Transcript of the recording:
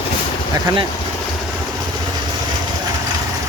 এখানে।